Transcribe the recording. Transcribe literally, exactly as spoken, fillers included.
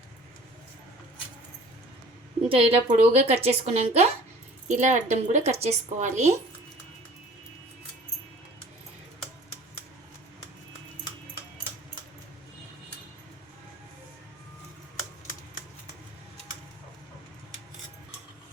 ఇంకా ఇలా పొడవుగా కట్ చేసుకున్నాక ఇలా అడ్డం కూడా కట్ చేసుకోవాలి.